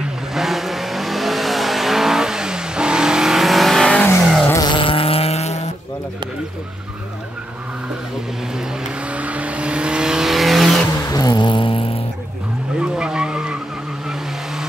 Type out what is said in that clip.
Todas las que le he visto. He ido a...